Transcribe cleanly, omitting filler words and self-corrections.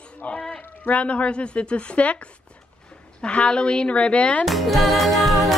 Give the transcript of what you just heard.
Round the horses, it's a sixth. A Halloween ribbon. La, la, la.